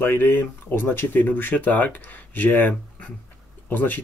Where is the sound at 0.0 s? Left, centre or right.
Left.